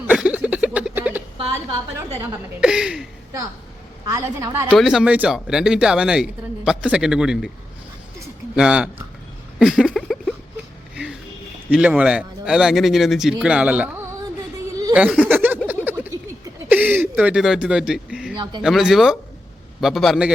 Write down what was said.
ചിരിച്ച് കൊടുത്താല് പാല് പാപ്പനോട് തരാൻ പറഞ്ഞ കേട്ടോ. ആലോചന അവിടെ ആരാ? തോൽവി സമ്മതിച്ചോ? 2 മിനിറ്റ് ആവാനായി. 10 സെക്കൻഡും കൂടി ഉണ്ട്. ആ, ഇല്ല മോളെ, അത് അങ്ങനെ ഇങ്ങനെ ഒന്നും ചിരിക്കുന്ന ആളല്ല. ഏകാന്തതയിൽ. തോറ്റ് തോറ്റ് തോറ്റ്. നമ്മൾ ജീവോ ബാപ്പ പറഞ്ഞ.